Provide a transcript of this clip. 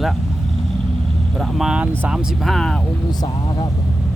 แล้ว ประมาณ 35 องศาครับ